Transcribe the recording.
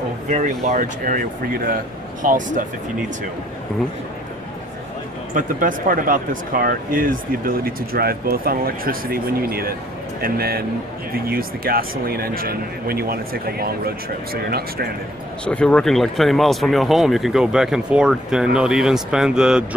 A very large area for you to haul stuff if you need to. But the best part about this car is the ability to drive both on electricity when you need it, and then use the gasoline engine when you want to take a long road trip, so you're not stranded. So if you're working like 20 miles from your home, you can go back and forth and not even spend the